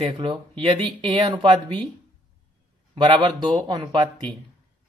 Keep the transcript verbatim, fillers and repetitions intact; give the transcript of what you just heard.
देख लो, यदि ए अनुपात बी बराबर दो अनुपात तीन।